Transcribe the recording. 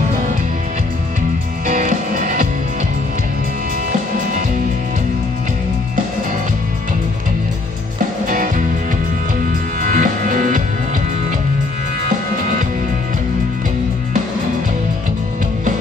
(no speech)